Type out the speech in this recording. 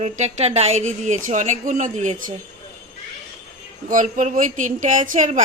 এটা একটা ডায়েরি দিয়েছে, অনেকগুলো দিয়েছে। গল্পের বই 3টে আছে আর।